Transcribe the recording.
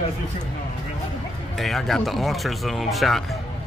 Hey, I got the ultra zoom shot.